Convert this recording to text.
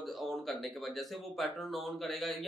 On करने के बाद जैसे वो पैटर्न ऑन करेगा।